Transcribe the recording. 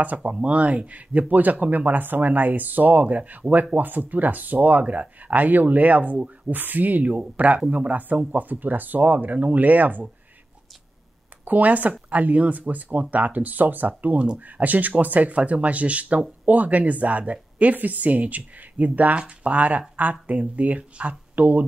Com a mãe, depois a comemoração é na ex-sogra ou é com a futura sogra, aí eu levo o filho para a comemoração com a futura sogra, não levo. Com essa aliança, com esse contato entre Sol e Saturno, a gente consegue fazer uma gestão organizada, eficiente e dá para atender a todo